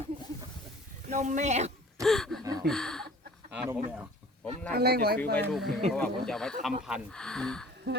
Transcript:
นมแมว ผมน่าจะซื้อไว้ลูกหนึ่งเพราะว่าผมจะเอาไว้ทำพันธุ์